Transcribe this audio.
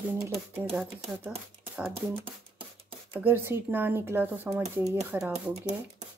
दिन ही लगते हैं ज़्यादा से ज़्यादा, 7 दिन। अगर सीड ना निकला तो समझ जाइए ख़राब हो गया है।